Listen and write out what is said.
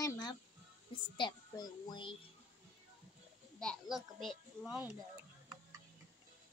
Climb up the step way. That look a bit long though.